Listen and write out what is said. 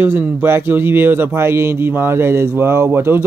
And Black Yoshi videos are probably getting demonetized as well, but those